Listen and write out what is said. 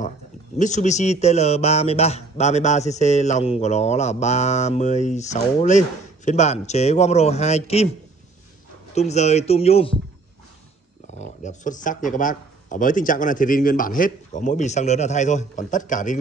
Mitsubishi TL33 33cc, lòng của nó là 36 lên, phiên bản chế Gomro 2 kim, tum rời tum nhôm. Đó, đẹp xuất sắc nha các bác. Ở với tình trạng con này thì rin nguyên bản hết, có mỗi bình xăng lớn là thay thôi, còn tất cả rin.